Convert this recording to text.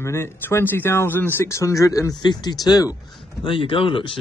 Minute, 20,652. There you go, looks.